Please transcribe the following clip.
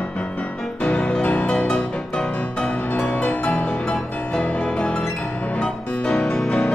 (no speech)